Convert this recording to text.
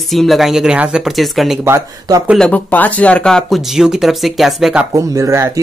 SIM लगाएंगे अगर यहाँ से परचेज करने के बाद तो आपको लगभग 5000 का आपको जियो की तरफ से कैशबैक आपको मिल रहा है।